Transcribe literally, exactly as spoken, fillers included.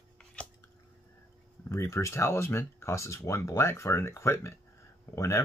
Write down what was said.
Reaper's Talisman costs us one black for an equipment. Whenever